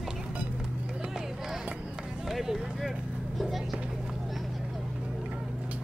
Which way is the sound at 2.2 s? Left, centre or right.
Centre.